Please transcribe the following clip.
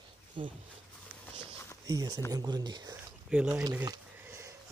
هي اسان جي انگورن جي ويل آهي هن کي.